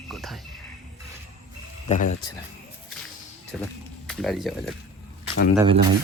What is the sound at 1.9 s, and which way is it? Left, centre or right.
Speech, left.